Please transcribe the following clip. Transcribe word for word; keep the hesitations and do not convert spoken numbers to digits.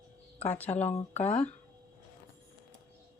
কাঁচা লঙ্কা।